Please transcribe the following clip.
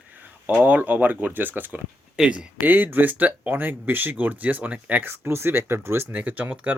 All over gorgeous কাজ করা। এই যে এই ড্রেসটা অনেক বেশি গর্জিয়াস, অনেক এক্সক্লুসিভ একটা ড্রেস, নেকে চমৎকার।